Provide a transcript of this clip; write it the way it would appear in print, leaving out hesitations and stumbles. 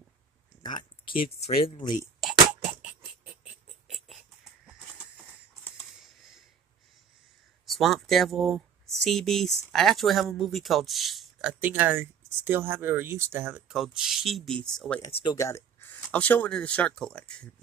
Not kid friendly. Swamp Devil, Sea Beast. I actually have a movie called, I think I still have it or used to have it, called She Beast. Oh wait, I still got it. I'll show it in the shark collection.